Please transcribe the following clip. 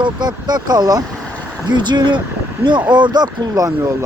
Sokakta kalan gücünü orada kullanıyorlar.